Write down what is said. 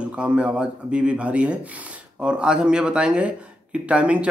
जुकाम में आवाज़ अभी भी भारी है। और आज हम ये बताएंगे कि टाइमिंग।